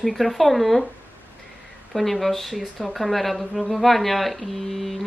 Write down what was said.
Mikrofonu, ponieważ jest to kamera do vlogowania i